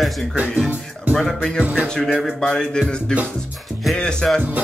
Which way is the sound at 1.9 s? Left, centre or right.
Centre.